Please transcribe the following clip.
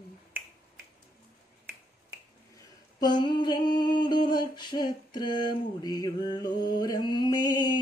12 നക്ഷത്രമുടിയുള്ളോരമ്മേ.